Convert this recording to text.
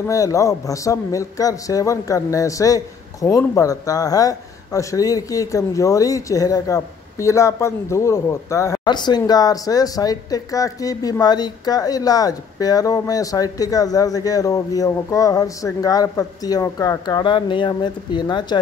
में लौह भस्म मिलकर सेवन करने से खून बढ़ता है और शरीर की कमजोरी, चेहरे का पीलापन दूर होता है। हरसिंगार से साइटिका की बीमारी का इलाज। पैरों में साइटिका दर्द के रोगियों को हरसिंगार पत्तियों का काढ़ा नियमित पीना चाहिए।